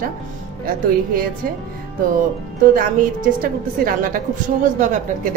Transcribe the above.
তৈরি হয়েছে। তো তো আমি চেষ্টা করতেছি রান্নাটা খুব সহজভাবে আপনাকে।